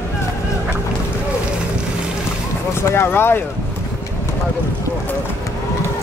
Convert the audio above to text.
What's like Raya?